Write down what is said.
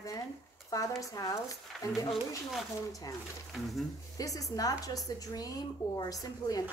Father's house, and the original hometown. This is not just a dream or simply an